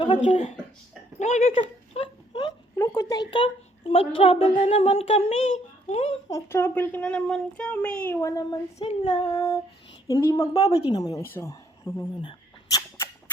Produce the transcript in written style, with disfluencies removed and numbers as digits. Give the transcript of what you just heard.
Look at you. Look at you. Lungkot na ikaw. Mag-travel na naman kami. Mag-travel na naman kami. Iwan naman sila. Hindi magbabay. Tingnan mo yung isa. Lumingon na.